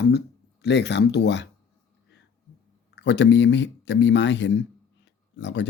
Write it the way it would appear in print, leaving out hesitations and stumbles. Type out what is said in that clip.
เลข3ตัว ก็จะมีไม้เห็น เราก็จะ